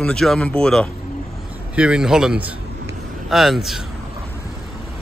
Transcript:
From the German border here in Holland, and